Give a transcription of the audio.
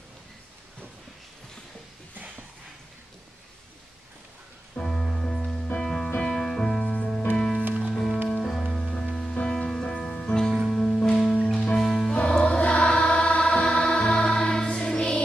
Hold on to me.